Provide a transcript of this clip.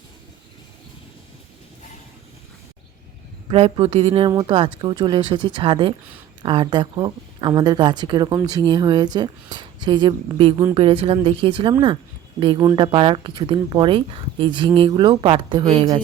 প্রায় প্রতিদিনের মতো আজকেও চলে এসেছি ছাদে। আর দেখো আমাদের গাছে কীরকম ঝিঙে হয়েছে। সেই যে বেগুন পেরেছিলাম দেখিয়েছিলাম না, বেগুনটা পাড়ার কিছুদিন পরেই এই ঝিঙেগুলোও পাড়তে হয়ে গেছে।